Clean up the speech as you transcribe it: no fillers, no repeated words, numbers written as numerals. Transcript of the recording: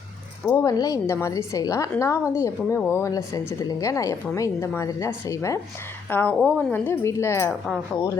ஓவனில் இந்த மாதிரி செய்யலாம். நான் வந்து எப்போவுமே ஓவனில் செஞ்சது இல்லைங்க. நான் எப்போவுமே இந்த மாதிரி தான் செய்வேன். ஓவன் வந்து வீட்டில் ஒரு